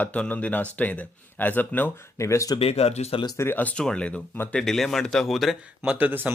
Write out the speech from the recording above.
10-11 ದಿನ ಅಷ್ಟೇ ಇದೆ. As of now ನೀವೆಷ್ಟು ಬೇಗ ಅರ್ಜಿ ಸಲ್ಲಿಸ್ತೀರಿ ಅಷ್ಟು ಒಳ್ಳೆಯದು. ಮತ್ತೆ ಡಿಲೇ ಮಾಡ್ತಾ ಹೋದರೆ ಮತ್ತದು.